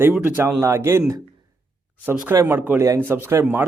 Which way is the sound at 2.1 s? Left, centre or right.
Right.